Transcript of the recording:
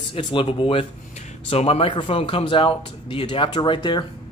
It's livable with. So my microphone comes out the adapter right there.